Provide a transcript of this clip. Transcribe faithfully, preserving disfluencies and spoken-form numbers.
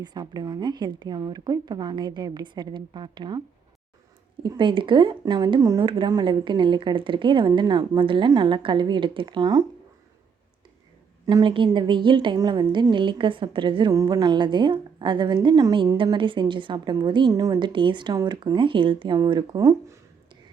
சாப்பிடுவாங்க, ஹெல்த்தியாகவும் இருக்கும். இப்போ வாங்க இதை எப்படி செய்கிறதுன்னு பார்க்கலாம். இப்போ இதுக்கு நான் வந்து முந்நூறு கிராம் அளவுக்கு நெல்லிக்காய் எடுத்திருக்கேன். இதை வந்து நான் முதல்ல நல்லா கழுவி எடுத்துக்கலாம். நம்மளுக்கு இந்த வெயில் டைமில் வந்து நெல்லிக்காய் சாப்பிட்றது ரொம்ப நல்லது. அதை வந்து நம்ம இந்த மாதிரி செஞ்சு சாப்பிடும்போது இன்னும் வந்து டேஸ்ட்டாகவும் இருக்குங்க, ஹெல்த்தியாகவும் இருக்கும்.